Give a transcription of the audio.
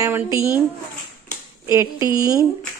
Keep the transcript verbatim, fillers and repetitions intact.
Seventeen, eighteen.